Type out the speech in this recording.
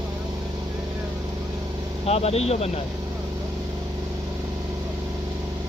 ہاں، بس ایہو بنّا ہے۔